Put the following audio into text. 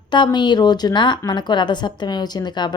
సప్తమి రోజున మనకు రథసప్తమి వచ్చింది కాబట్టి.